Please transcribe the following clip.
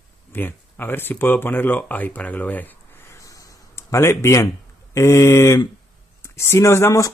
Bien, a ver si puedo ponerlo ahí para que lo veáis. ¿Vale? Bien. Si nos damos